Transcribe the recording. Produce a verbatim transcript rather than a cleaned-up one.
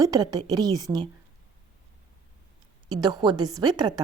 Витрати різні. І доходи з витратами.